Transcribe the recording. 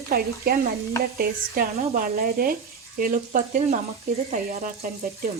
കഴിക്കാൻ നല്ല ടേസ്റ്റാണ്. വളരെ എളുപ്പത്തിൽ നമുക്കിത് തയ്യാറാക്കാൻ പറ്റും.